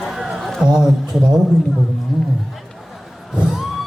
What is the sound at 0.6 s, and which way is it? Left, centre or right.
Speech, centre.